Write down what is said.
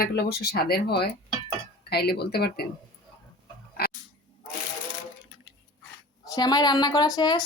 করলে অবশ্য স্বাদের হয়, খাইলে বলতে পারতেন। সেমাই রান্না করা শেষ।